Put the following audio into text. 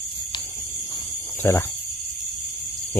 ใช่ละ